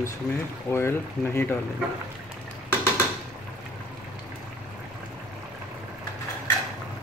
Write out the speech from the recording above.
इसमें ऑयल नहीं डालेंगे।